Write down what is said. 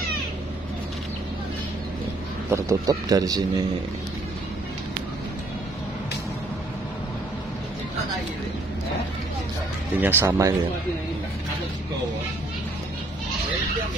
Tertutup dari sini. Intinya sama itu ya.